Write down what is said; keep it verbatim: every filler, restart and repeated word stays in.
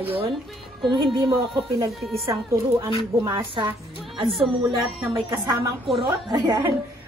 Ngayon, kung hindi mo ako pinagtiisang turuan bumasa at sumulat na may kasamang kurot, ayan.